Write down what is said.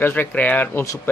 Recrear un Super.